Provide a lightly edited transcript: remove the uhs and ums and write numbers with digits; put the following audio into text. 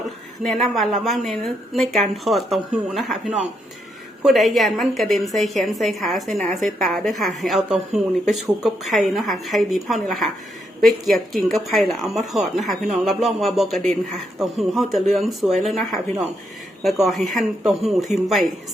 แนะนำว่าระวังในการทอดเต้าหู้นะคะ พี่น้อง ผู้ใดย้านมันกระเด็นใส่แขนใส่ขาใส่หน้าใส่ตาเด้อค่ะ ให้เอาเต้าหู้นี่ไปชุบกับไข่เนาะค่ะ ไข่ดิบเฮานี่แหละค่ะ ไปเกลี่ยกลิ้งกับไข่แล้วเอามาทอดนะคะ พี่น้อง รับรองว่าบ่กระเด็นค่ะ เต้าหู้เฮาจะเหลืองสวยแล้วนะคะ พี่น้อง แล้วก็ให้หั่นเต้าหู้ถิ่มไว้